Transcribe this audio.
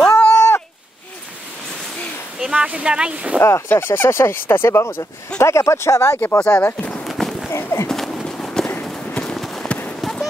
Oh! Et manger de la neige. Ah, ça, c'est assez bon, ça. Tant qu'il n'y a pas de cheval qui est passé avant.